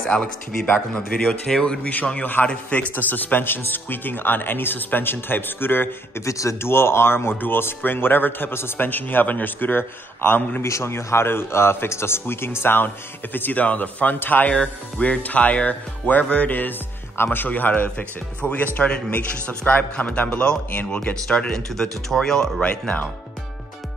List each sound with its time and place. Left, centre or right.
0.0 s speech: centre
2.4 s a man's voice: left
6.2 s speech: left
6.6 s speech: left
10.6 s speech: left
14.5 s a man's voice: left
18.4 s speech: left
21.1 s speech: centre
22.6 s speech: left